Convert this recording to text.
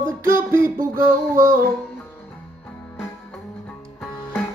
The good people go.